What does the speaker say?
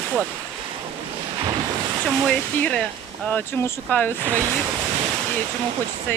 От. Чому ефіри, чому шукаю своїх і чому хочеться.